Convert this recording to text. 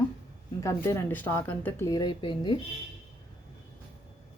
ఇంకా అంతేనండి, స్టాక్ అంతా క్లియర్ అయిపోయింది.